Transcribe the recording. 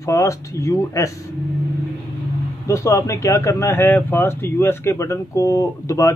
Fast US। दोस्तों आपने क्या करना है, फास्ट US के बटन को दबा।